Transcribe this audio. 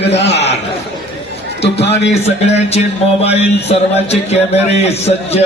तुफानी सगळ्यांचे मोबाईल, सर्वांचे कॅमेरे सज्ज.